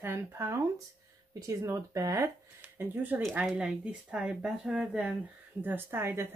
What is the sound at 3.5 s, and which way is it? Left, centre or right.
Speech, centre.